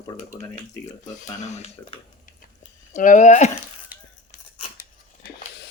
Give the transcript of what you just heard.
ಕೊಡಬೇಕು ನನ್ನ ಹೆಂಡ್ತಿಗೆ ಇವತ್ತು ಸ್ನಾನ ಮಾಡಿಸ್ಬೇಕು.